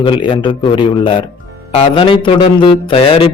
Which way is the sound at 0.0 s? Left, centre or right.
Centre.